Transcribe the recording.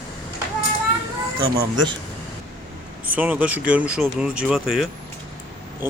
Tamamdır. Sonra da şu görmüş olduğunuz civatayı.